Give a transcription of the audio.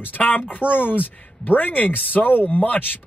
Tom Cruise bringing so much.